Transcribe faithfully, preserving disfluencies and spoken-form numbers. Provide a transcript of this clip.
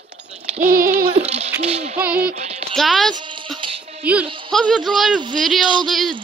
Guys, you hope you enjoyed the video.